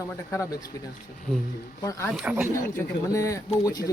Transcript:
માટે ખરાબ એક્સપિરિયન્સ છે. પણ આજ સુધી કેવું છે કે મને બહુ ઓછી.